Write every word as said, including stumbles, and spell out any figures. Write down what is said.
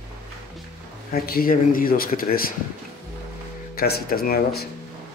Aquí ya vendí dos que tres casitas nuevas.